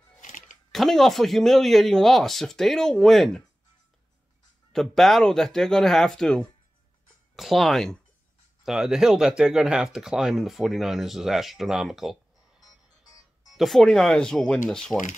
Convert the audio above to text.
Coming off a humiliating loss, if they don't win, the battle that they're going to have to climb, the hill that they're going to have to climb in the 49ers is astronomical. The 49ers will win this one.